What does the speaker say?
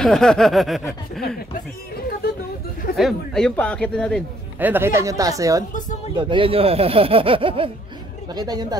Kasi iikot ka dun, no? Dun. Ayun, ayun pa, akitin natin. Ayun, nakita niyo yung taas na yun? Gusto mo Doon, ayun yun. Nakita niyo yung taas.